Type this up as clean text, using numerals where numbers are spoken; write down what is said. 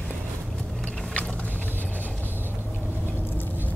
(no speech)